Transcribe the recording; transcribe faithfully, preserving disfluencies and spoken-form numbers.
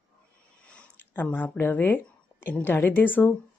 આમાં આપણે હવે એને ઢાળી દઈશું.